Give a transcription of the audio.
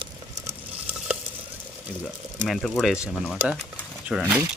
ఇదిగో మెంతులు కూడా వేసామన్నమాట. చూడండి.